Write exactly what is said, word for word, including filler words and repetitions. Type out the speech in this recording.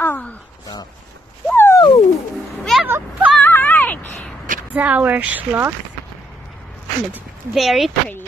Oh. Ja. Woo! We have a park! It's our Schloss. And it's very pretty.